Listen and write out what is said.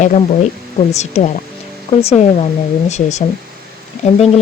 വേഗം പോയി കുളിച്ചിട്ട് വരാം. കുളിച്ച് വന്നതിന് ശേഷം എന്തെങ്കിലും.